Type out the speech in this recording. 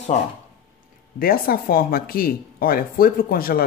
Só. Dessa forma aqui, olha, foi pro congelador.